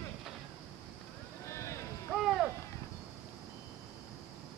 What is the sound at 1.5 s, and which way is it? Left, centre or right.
Boat, left.